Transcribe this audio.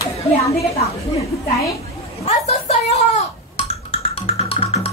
얘 안 되겠다. 오늘 붙자잉. 안 썼어요.